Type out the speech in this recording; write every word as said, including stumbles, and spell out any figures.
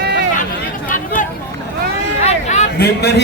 หนึ่งนาที